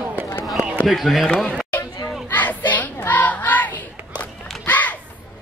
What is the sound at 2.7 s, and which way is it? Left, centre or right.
Child singing, left.